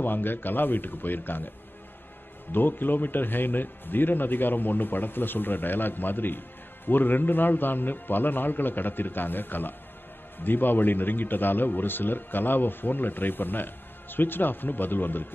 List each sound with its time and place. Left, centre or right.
0.0 s a man's voice: left
2.5 s a man's voice: left